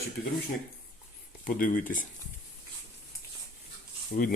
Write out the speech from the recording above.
Підручник подивитись. Видно.